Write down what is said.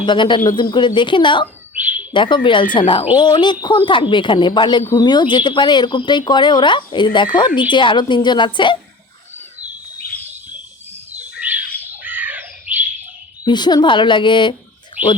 বাগানটা নতুন করে দেখে নাও। দেখো বিড়াল ছানা, ও অনেকক্ষণ থাকবে এখানে, পারলে ঘুমিয়েও যেতে পারে, এরকমটাই করে ওরা। এই যে দেখো নিচে আরও তিনজন আছে। ভীষণ ভালো লাগে। ও।